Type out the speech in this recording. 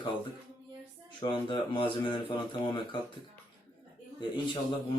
Kaldık. Şu anda malzemelerini falan tamamen kattık. İnşallah bunu